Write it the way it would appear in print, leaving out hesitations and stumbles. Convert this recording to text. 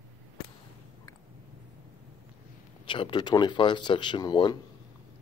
Chapter 25, Section 1.